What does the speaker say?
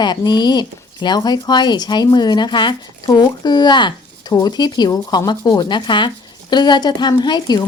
แบบนี้ แล้วค่อยๆใช้มือนะคะ ถูเกลือ ถูที่ผิวของมะกรูดนะคะ เกลือจะทำให้ผิว